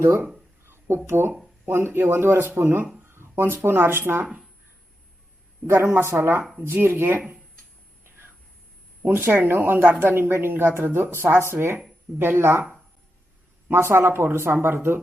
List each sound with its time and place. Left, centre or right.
0.0 s speech: right
0.6 s a sound: right
1.0 s speech: right
5.6 s speech: right
9.0 s speech: right
13.7 s speech: right